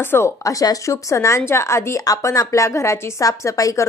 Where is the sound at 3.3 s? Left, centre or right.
Left.